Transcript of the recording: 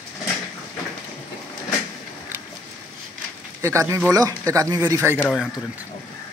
एक आदमी बोलो, एक आदमी वेरीफाई कराओ यहाँ तुरंत।